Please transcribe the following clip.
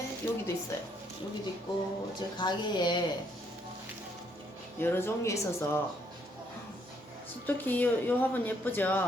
여기도 있어요. 여기도 있고 제 가게에 여러 종류 있어서. 스투키 요 화분 예쁘죠?